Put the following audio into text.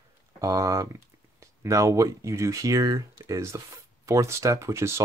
Now what you do here is the fourth step, which is